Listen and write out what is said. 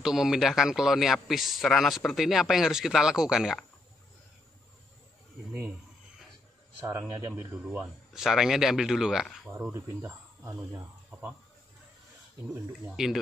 Untuk memindahkan koloni Apis cerana seperti ini, apa yang harus kita lakukan, Kak? Ini sarangnya diambil duluan. Sarangnya diambil dulu, Kak. Baru dipindah anunya, apa? Induk-induknya.